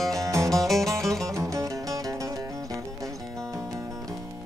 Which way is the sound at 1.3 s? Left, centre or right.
Right.